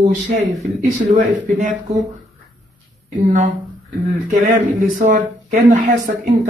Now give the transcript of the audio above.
شايف الإشي اللي واقف بيناتكم انه الكلام اللي صار كأنه حاسك انت.